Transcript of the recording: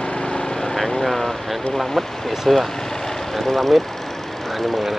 Hãng thuốc lá mít ngày xưa, hãng thuốc lá mít, nhưng mà ngày